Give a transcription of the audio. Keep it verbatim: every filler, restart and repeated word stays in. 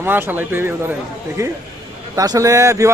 মাশাআল্লাহ, একটু এভাবে ধরেন দেখি। তা আসলে।